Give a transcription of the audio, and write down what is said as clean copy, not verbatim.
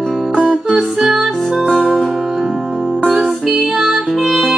उस आंसू उसकी आहें।